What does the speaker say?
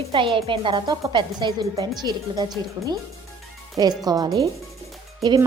Fry అయిపోయిన తర్వాత ఒక పెద్ద సైజు ఉల్లిపాయని చీరికలుగా చీరుకుని వేసుకోవాలి. ఇవి.